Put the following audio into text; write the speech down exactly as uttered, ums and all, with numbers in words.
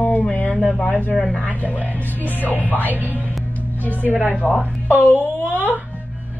Oh man, the vibes are immaculate. Just be so vibey. Do you see what I bought? Oh.